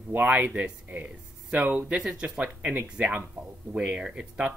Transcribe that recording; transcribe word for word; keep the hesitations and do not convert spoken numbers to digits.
Why this is. So this is just like an example where it's not